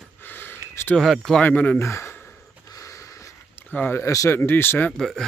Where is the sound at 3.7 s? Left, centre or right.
Left.